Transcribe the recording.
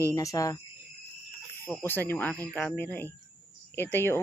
Nasa focusan yung aking camera eh. Ito yung